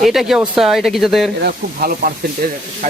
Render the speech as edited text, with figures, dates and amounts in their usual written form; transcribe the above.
এটা কি অবস্থা? এটা কি জাতের? এটা খুব ভালো পার্সেন্টেজ।